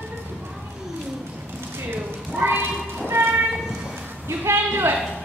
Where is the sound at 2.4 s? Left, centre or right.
Right.